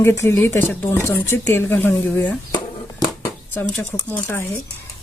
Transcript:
घेतलेली, त्याच्यात 2 चमचे तेल घालून घेऊया. चमचा खूप मोठा आहे.